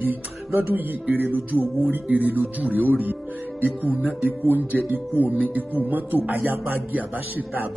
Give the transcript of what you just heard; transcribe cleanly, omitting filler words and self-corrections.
Lọ́dún yìí, ire lójú owó rí, ire lójú rẹ̀ ó rí. Ikú iná, ikú oúnjẹ, ikú omi, ikú mọ́tò, ayapagi àbáṣetà.